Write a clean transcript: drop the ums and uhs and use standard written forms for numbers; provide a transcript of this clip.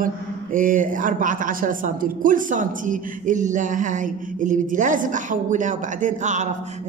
14 سنتي لكل سنتي، إلا هاي اللي بدي لازم أحولها وبعدين أعرف.